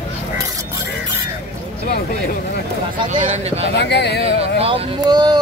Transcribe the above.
අම්මෝ.